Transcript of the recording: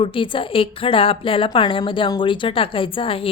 रोटीचा एक खडा आपल्याला पाण्यामध्ये आंघोळीच्या टाकायचा आहे.